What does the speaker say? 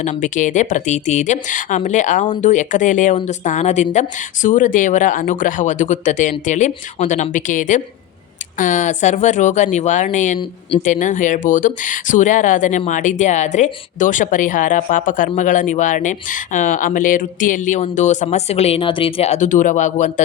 ನಂಬಿಕೆ ಇದೆ, ಪ್ರತೀತಿ ಇದೆ. ಆಮೇಲೆ ಆ ಒಂದು ಎಕ್ಕದ ಎಲೆಯ ಒಂದು ಸ್ನಾನದಿಂದ ಸೂರ್ಯದೇವರ ಅನುಗ್ರಹ ಒದಗುತ್ತದೆ ಅಂತೇಳಿ ಒಂದು ನಂಬಿಕೆ ಇದೆ. ಸರ್ವ ರೋಗ ನಿವಾರಣೆ ಅಂತಲೇ ಹೇಳ್ಬೋದು. ಸೂರ್ಯಾರಾಧನೆ ಮಾಡಿದ್ದೇ ಆದರೆ ದೋಷ ಪರಿಹಾರ, ಪಾಪಕರ್ಮಗಳ ನಿವಾರಣೆ, ಆಮೇಲೆ ವೃತ್ತಿಯಲ್ಲಿ ಒಂದು ಸಮಸ್ಯೆಗಳು ಏನಾದರೂ ಇದ್ದರೆ ಅದು ದೂರವಾಗುವಂಥದ್ದು.